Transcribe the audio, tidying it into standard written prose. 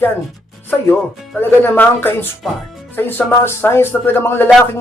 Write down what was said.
Yan sa'yo. Talaga namang ka-inspire. Sa mga signs na talaga mga lalaking.